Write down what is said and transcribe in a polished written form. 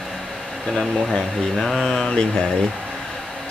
Cho nên mua hàng thì nó liên hệ.